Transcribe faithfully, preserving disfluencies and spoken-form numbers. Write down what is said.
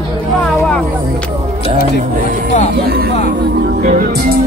Gone away.